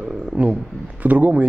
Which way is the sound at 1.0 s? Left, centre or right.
Right.